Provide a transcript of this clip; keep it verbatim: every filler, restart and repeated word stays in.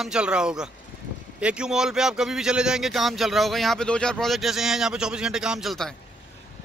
चल रहा होगा। ए क्यू मॉल पे आप कभी भी चले जाएंगे, काम चल रहा होगा। यहाँ पे दो चार प्रोजेक्ट ऐसे हैं जहाँ पे चौबीस घंटे काम चलता है।